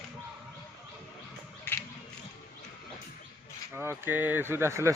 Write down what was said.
Okey, sudah selesai.